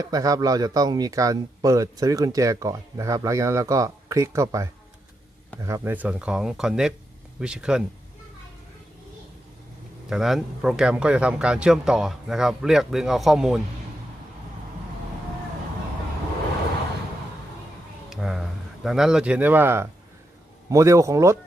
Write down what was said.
นะครับเราจะต้องมีการเปิดสวิตช์กุญแจก่อนนะครับ หลังจากนั้นเราก็คลิกเข้าไป นะครับในส่วนของ Connect Vehicle จากนั้นโปรแกรมก็จะทำการเชื่อมต่อนะครับ เรียกดึงเอาข้อมูล ดังนั้นเราจะเห็นได้ว่า โมเดลของรถ